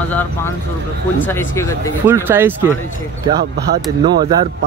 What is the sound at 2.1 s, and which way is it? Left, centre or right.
Speech, centre.